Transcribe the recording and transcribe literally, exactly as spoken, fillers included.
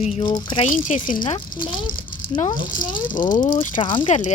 అయ్యో, క్రయింగ్ చేసిందా? No. Oh, strong girl.